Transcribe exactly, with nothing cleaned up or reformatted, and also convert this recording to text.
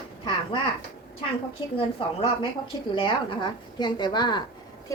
ถามว่าช่างเขาคิดเงินสองรอบไหมเขาคิดอยู่แล้วนะคะ เพียงแต่ว่า